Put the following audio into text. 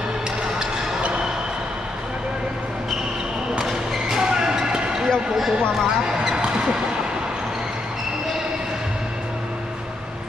你要婆婆妈妈。